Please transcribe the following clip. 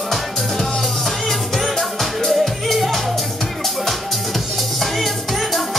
She's been a, yeah. She's been a.